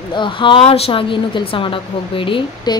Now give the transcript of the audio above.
Harsh ಆಗಿ ಇನ್ನೂ ಕೆಲಸ ಮಾಡೋಕ್ಕೆ ಹೋಗಬೇಡಿ.